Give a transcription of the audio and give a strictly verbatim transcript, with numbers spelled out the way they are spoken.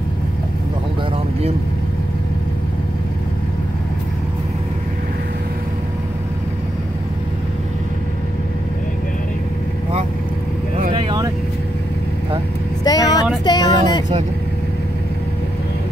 I'm gonna hold that on again. Huh? Stay on it. Huh? Stay, Stay on, on it. Stay, Stay on, on it. A second.